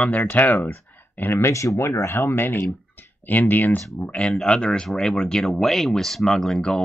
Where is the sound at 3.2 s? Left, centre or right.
Left.